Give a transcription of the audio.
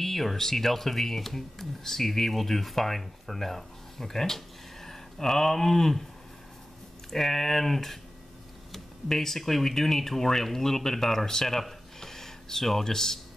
or C delta V. CV will do fine for now. Okay. And basically we do need to worry a little bit about our setup. So I'll just